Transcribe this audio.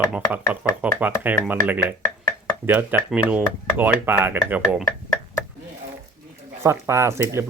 มาฟักฟักฟักฟักฟักให้มันแหลกๆเดี๋ยวจัดเมนูก้อยปลากันครับผม ฟักปลาเสร็จเรียบ